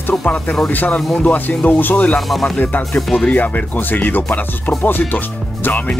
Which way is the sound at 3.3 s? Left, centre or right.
Left.